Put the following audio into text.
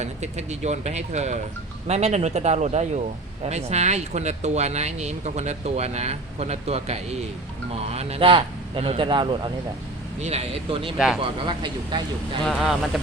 ฉันจะโยนไปให้เธอ ไม่ไม่เดี๋ยวหนูจะดาวน์โหลดได้อยู่แป๊บนึง ไม่ใช่คนละตัวนะไอ้นี้มันก็คนละตัวนะ คนละตัวกับไอ้หมอนั่น จ้าเดี๋ยวหนูจะดาวน์โหลดเอานี่แหละ นี่แหละไอ้ตัวนี้มัน จ้ะ จะบอกแล้วว่าใครอยู่ใกล้อยู่ไกล มันจะ